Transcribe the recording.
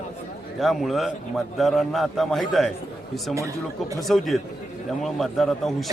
त्यामुळं मतदारांना आता माहीत आहे की समोरची लोक फसवतेत, त्यामुळं मतदार आता हुशार.